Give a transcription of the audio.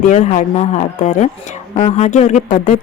ದೇವ್ರ ಹಾಡನ್ನ ಹಾಡ್ತಾರೆ. ಹಾಗೆ ಅವ್ರಿಗೆ ಪದ್ಧತಿ.